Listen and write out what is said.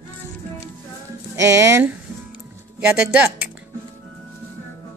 And got the duck.